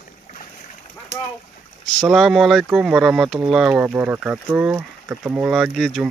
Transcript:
Assalamualaikum warahmatullahi wabarakatuh. Ketemu lagi, jumpa.